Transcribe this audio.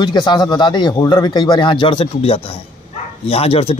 के साथ साथ बता दें, ये होल्डर भी कई बार यहाँ जड़ से टूट जाता है, यहाँ जड़ से।